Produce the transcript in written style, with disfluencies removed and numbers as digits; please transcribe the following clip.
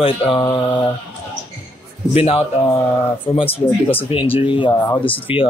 Right, you've been out for months because of your injury. How does it feel?